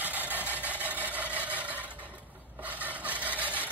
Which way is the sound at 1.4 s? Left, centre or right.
Right.